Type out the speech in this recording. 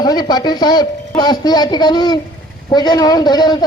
पाटील साहेब हस्ते या ठिकाणी पूजन होऊन ध्वजारोहण.